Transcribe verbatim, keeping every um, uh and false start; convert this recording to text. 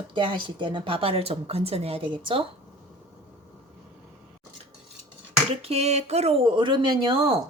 접대하실 때는 밥알을 좀 건져내야 되겠죠? 이렇게 끓어오르면요.